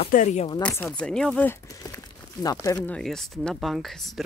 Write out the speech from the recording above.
Materiał nasadzeniowy na pewno jest na bank zdrowy.